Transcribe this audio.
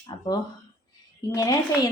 അപ്പോൾ ഇങ്ങനെ ചെയ്യുന്ന.